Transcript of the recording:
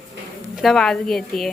वास घेते.